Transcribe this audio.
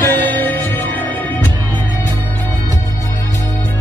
(no speech)